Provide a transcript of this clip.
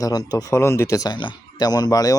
সাধারণত ফলন দিতে চায় না, তেমন বাড়েও।